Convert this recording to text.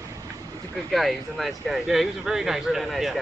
He's a good guy. He was a nice guy. Yeah, he was a very nice guy. Really nice guy.